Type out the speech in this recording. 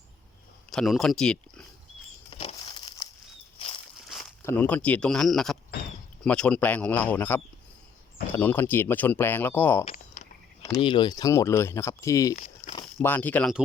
ถนนคอนกรีต ถนนคอนกรีตตรงนั้นนะครับ มาชนแปลงของเรานะครับ ถนนคอนกรีตมาชนแปลงแล้วก็ นี่เลยทั้งหมดเลยนะครับ ที่ บ้านที่กำลังทุบ